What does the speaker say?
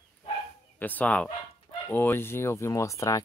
Pessoal, hoje eu vim mostrar